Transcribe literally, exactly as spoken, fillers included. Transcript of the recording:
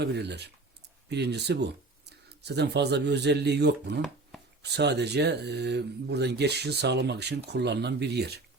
Bilirler. Birincisi bu. Zaten fazla bir özelliği yok bunun. Sadece e, buradan geçişi sağlamak için kullanılan bir yer.